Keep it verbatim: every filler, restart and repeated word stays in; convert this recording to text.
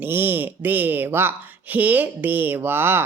ദേവ, ഹേ ദേവ.